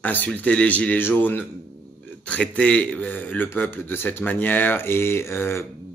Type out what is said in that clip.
Insulter les gilets jaunes, traiter le peuple de cette manière et